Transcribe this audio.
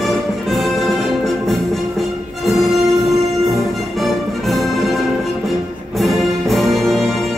(no speech)